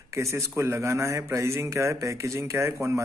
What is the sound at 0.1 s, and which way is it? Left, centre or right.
A man's voice, right.